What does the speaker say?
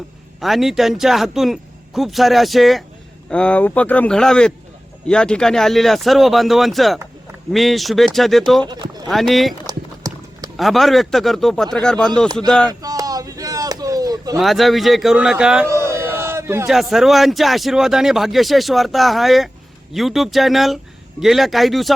आणि त्यांच्या हातून खूप सारे असे उपक्रम घडावेत. या ठिकाणी आलेल्या सर्व बांधवांचं मी शुभेच्छा देतो आणि आभार व्यक्त करतो. पत्रकार बांधवसुद्धा, माझा विजय करू नका. तुमच्या सर्वांच्या आशीर्वादाने भाग्यशेष वार्ता हा यूट्यूब चॅनल गेल्या काही दिवसा.